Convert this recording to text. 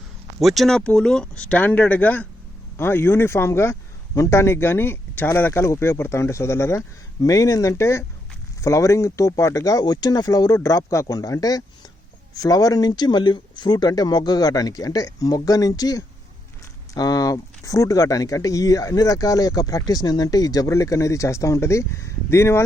వచ్చిన పూలు స్టాండర్డ్గా యూనిఫామ్గా ఉండటానికి కానీ చాలా రకాలుగా ఉపయోగపడుతూ ఉంటాయి సోదరులారా. మెయిన్ ఏంటంటే ఫ్లవరింగ్తో పాటుగా వచ్చిన ఫ్లవరు డ్రాప్ కాకుండా, అంటే ఫ్లవర్ నుంచి మళ్ళీ ఫ్రూట్ అంటే మొగ్గ కావటానికి, అంటే మొగ్గ నుంచి ఫ్రూట్ కావటానికి, అంటే ఈ అన్ని రకాల యొక్క ప్రాక్టీస్ని ఏంటంటే ఈ జబ్రలిక్ అనేది చేస్తూ ఉంటుంది. దీనివల్ల.